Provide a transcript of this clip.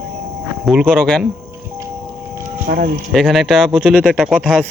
ভুল করো কেন? এখানে একটা প্রচলিত একটা কথা আছে।